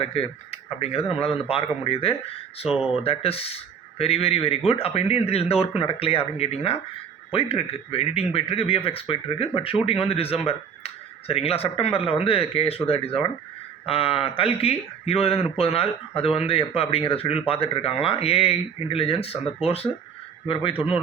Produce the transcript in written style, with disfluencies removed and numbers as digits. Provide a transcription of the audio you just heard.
இருக்குது அப்படிங்கிறது நம்மளால் வந்து பார்க்க முடியுது. So that is very very very good. அப்போ இந்தியன் 3 எந்த ஒர்க்கும் நடக்கலையா அப்படின்னு கேட்டிங்கன்னா போயிட்டுருக்கு, எடிட்டிங் போயிட்டுருக்கு, விஎஃப்எக்ஸ் போயிட்டுருக்கு. பட் ஷூட்டிங் வந்து டிசம்பர், சரிங்களா? செப்டம்பரில் வந்து KS 237. கல்கி 20லேருந்து 30 நாள், அது வந்து எப்போ அப்படிங்கிற ஷெடியூல் பார்த்துட்டு இருக்காங்களாம். ஏஐ இன்டெலிஜென்ஸ் அந்த கோர்ஸு இவர் போய் 90.